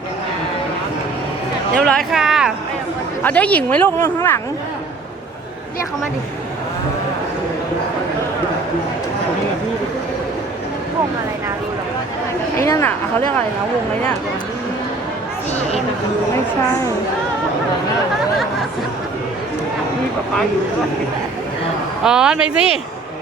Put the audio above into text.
เรียบร้อยค่ะ เอาเจ้าหญิงไว้ลูกลงข้างหลัง เรียกเขามาดิ วงอะไรนะรู้หรอ ไอ้นั่นอ่ะเขาเรียกอะไรนะวงไอ้เนี่ย CM ไม่ใช่ อ๋อไปสิ